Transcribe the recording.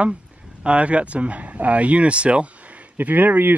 I've got some Unisil. If you've never used